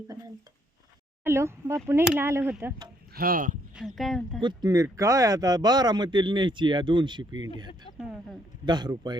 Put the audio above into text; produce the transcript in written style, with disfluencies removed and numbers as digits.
पण आलत. हॅलो बापू, न्यायला आलं होतं. हा. हा, काय म्हणता? कोथमीर काय आता बारामतीला न्यायची या 200 पेंडी आता. हं. 10 रुपये.